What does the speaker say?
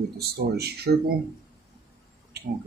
With the storage triple. Okay.